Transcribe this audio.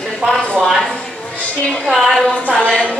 De 4 ani. Știm că are un talent.